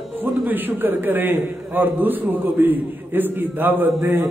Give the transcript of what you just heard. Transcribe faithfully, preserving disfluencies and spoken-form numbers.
खुद भी शुक्र करें और दूसरों को भी इसकी दावत दें।